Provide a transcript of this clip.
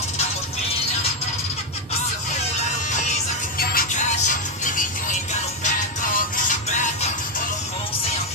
I'm a fan now. It's a whole lot of ways I can get my cash up. Nigga, you ain't got no backup. You should back up. All the hoes say I'm.